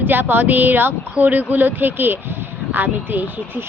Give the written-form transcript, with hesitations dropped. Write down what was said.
পদের অক্ষরগুলো থেকে আমি তো এসেছি।